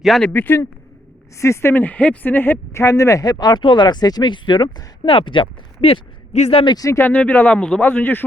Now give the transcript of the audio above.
Yani bütün sistemin hepsini hep kendime, hep artı olarak seçmek istiyorum. Ne yapacağım? Bir, gizlenmek için kendime bir alan buldum. Az önce